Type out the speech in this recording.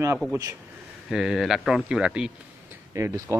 मैं आपको कुछ इलेक्ट्रॉनिक की वैरायटी डिस्काउंट।